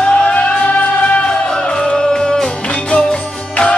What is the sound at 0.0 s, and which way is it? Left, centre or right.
Music, left.